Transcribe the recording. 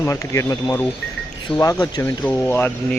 Market યાર્ડમાં તમારું સ્વાગત છે મિત્રો. આજની